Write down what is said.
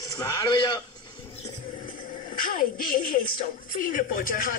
Hi, Gail Hailstorm, field reporter.